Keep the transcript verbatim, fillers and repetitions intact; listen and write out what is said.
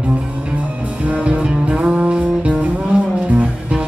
(no speech)